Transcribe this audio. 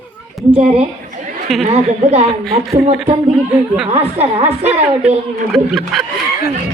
సరే, నా దెబ్బగా మత్తు మొత్తం దిగిపోయింది. Oscar Oscar award ఇవ్వాలి మీ ముగ్గురికి.